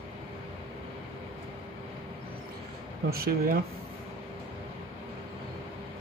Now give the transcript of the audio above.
بەم شێوەیە.